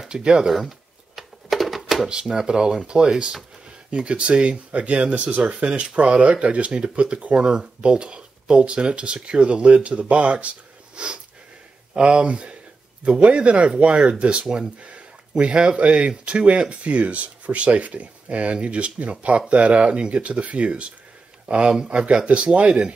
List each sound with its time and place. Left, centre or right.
0.1 s speech: right
0.5 s a sound: centre
2.0 s speech: right
7.3 s speech: right
14.4 s speech: centre
14.8 s speech: right